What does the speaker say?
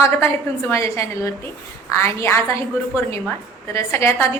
स्वागत आहे तुमचं माझ्या चॅनलवरती आणि आज आहे गुरुपौर्णिमा. तर सगळ्यात आधी